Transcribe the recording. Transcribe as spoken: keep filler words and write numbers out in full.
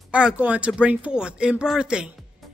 are going to bring forth in birthing.